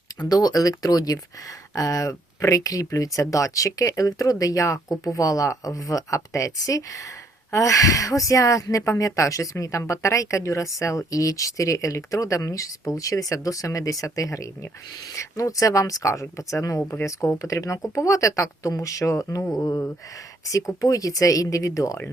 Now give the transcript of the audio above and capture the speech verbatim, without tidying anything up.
До електродів е, прикріплюються датчики. Електроди я купувала в аптеці. Ось я не пам'ятаю, щось мені там батарейка Duracell і чотири електрода, мені щось вийшло до сімдесяти гривень. Ну, це вам скажуть, бо це, ну, обов'язково потрібно купувати, так, тому що, ну, всі купують і це індивідуально.